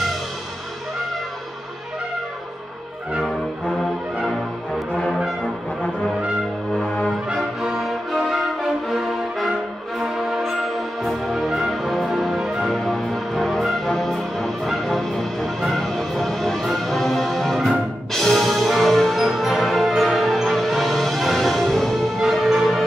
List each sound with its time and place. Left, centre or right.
6.9 s music: left
7.6 s music: centre
11.0 s music: centre